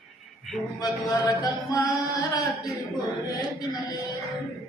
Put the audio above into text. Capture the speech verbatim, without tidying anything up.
గుమ్మకు అలకమ్మ రాత్రి పోవే తినలే.